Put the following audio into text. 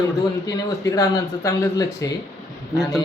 2-3 वस्तीकडे अण्णांचं चांगलंच लक्ष आहे आणि.